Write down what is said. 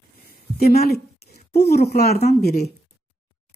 Deməli, bu vuruqlardan biri.